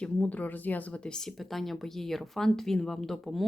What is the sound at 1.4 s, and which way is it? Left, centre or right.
Speech, centre.